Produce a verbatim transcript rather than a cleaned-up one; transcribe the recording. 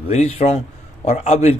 Very strong. और अब।